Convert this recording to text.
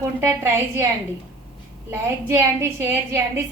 Try చేయండి, like చేయండి, share చేయండి.